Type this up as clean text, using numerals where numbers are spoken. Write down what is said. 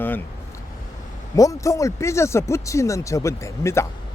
몸통을 삐져서 붙이는 접은 됩니다.